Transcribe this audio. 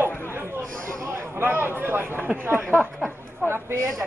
Na pedja.